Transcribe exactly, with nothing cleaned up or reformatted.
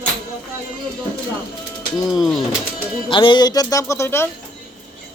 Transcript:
হুম। আর এই এইটার দাম কত এটার?